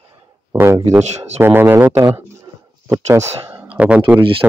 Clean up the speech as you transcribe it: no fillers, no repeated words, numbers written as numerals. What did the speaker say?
O, jak widać, złamana lota podczas awantury gdzieś tam.